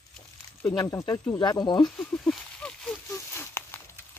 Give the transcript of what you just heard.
ពេលញ៉ាំចឹងទៅជូរដែរបងប្អូន។